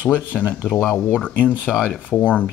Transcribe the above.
Slits in it that allow water inside. It forms.